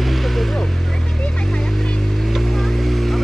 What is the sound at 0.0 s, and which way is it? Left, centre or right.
Vehicle, centre.